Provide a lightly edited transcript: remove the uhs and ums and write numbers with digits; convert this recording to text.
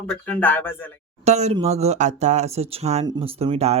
पटकन डाळ भाजायला. तर मग आता असं छान मस्त मी डाळ.